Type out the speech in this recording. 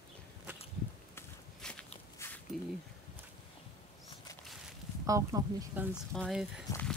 Die ist auch noch nicht ganz reif.